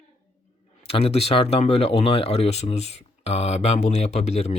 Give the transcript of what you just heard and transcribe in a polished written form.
Hani dışarıdan böyle onay arıyorsunuz. Aa, ben bunu yapabilir miyim?